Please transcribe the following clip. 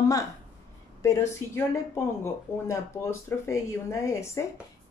Mamá. Pero si yo le pongo un apóstrofe y una S,